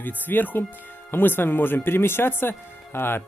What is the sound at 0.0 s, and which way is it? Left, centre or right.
A man's voice, left.